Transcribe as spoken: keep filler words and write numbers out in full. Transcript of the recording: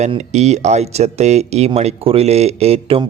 ഈ ആഴ്ചത്തെ ഈ മണിക്കൂറിലെ ഏറ്റവും.